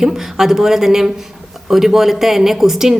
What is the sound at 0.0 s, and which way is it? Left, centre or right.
Speech, centre.